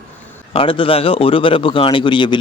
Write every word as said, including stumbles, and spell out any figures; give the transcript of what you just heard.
அடுத்ததாக ஒரு பரப்பு காணிக்குரிய.